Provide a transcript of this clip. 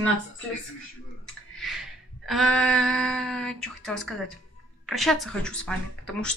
17+. Что хотела сказать? Прощаться хочу с вами, потому что.